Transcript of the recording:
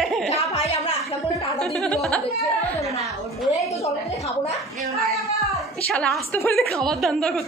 যা ভাই, আমরা আসলাম বলে টাকা দিয়ে দিল আমাদের, খেতে দেবে না। এই তো জন্মদিনে খাবো না। শালা আসতে পারলে খাবার ধান্দা।